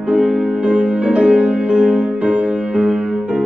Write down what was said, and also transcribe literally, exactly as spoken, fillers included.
(no speech)